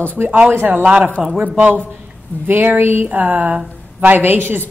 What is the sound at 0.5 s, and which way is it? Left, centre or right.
A woman's voice, right.